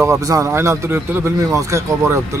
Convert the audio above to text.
Bizani aylantiryaptilar, bilmayman hozir qayoqqa boryaptilar.